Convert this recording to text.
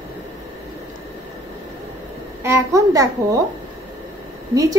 এখন দেখো নিচে।